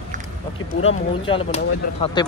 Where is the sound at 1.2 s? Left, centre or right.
Centre.